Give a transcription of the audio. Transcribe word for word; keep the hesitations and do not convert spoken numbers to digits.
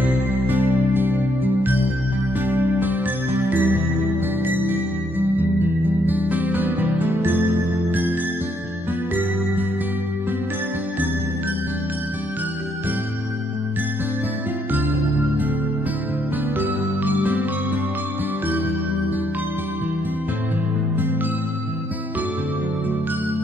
(no speech)